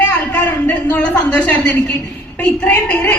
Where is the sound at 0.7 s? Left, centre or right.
Centre.